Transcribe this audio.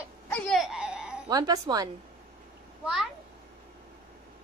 1 plus 1. 1.